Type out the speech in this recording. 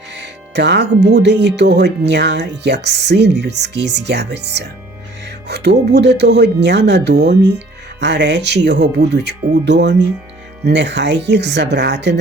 Так буде і того дня, як Син Людський з'явиться. Хто буде того дня на домі, а речі його будуть у домі, нехай їх забрати.